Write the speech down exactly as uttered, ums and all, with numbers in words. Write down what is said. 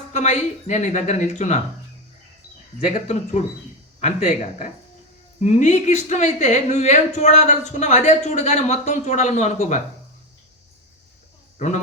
సమస్తమై నేను నీ దగ్గర నిల్చున్నాను, జగత్తును చూడు. అంతేగాక నీకు ఇష్టమైతే నువ్వేం చూడదలుచుకున్నావు అదే చూడు, కానీ మొత్తం చూడాలని నువ్వు అనుకోబాకు. రెండు.